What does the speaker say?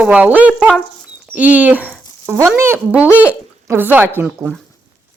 Липа, і вони були в затінку.